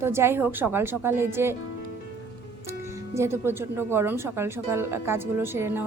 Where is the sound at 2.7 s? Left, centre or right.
Centre.